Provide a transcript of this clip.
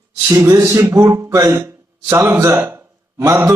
CBSE board bai chalokjak. Madhyamik.